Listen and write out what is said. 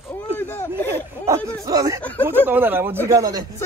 おもろいな。あ、すいません。もうちょっとほんならもう時間なんで。